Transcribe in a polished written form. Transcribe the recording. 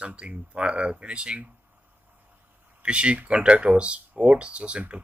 Something finishing fishy, contact our support. So simple.